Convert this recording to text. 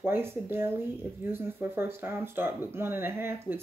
Twice a daily. If using for the first time, start with 1.5 with